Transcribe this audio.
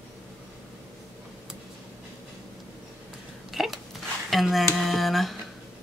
Okay, and then